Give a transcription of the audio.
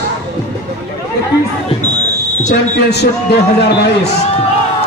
Championship 2022।